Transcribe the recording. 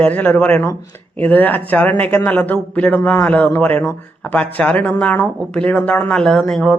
ചിലർ പറയണു ഇത് അച്ചാറിണ്ണയൊക്കെ നല്ലത് ഉപ്പിലിടുന്നതാണ് നല്ലതെന്ന് പറയണു. അപ്പോൾ അച്ചാറിടുന്നതാണോ ഉപ്പിലിടുന്നതാണോ നല്ലത് നിങ്ങൾ?